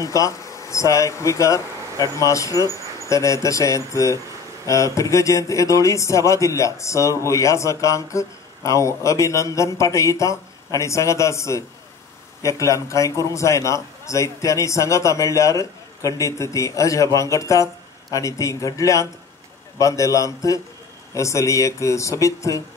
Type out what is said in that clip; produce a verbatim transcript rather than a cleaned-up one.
तुमकां सहायक विकार हेडमास्टर तेणे तशेंच पिरगजेंत येदोळी सेवा दिल्ल्या सर्व याजकांक हांव अभिनंदन पाठयता आनी सांगतास एकल्यान कांय करूंक जायना, जायत्यांनी सांगाता मेळ्ळ्यार खंडीत ती अजबां घडटात आनी ती घडल्यांत बांदेलांत असली एक सोबीत.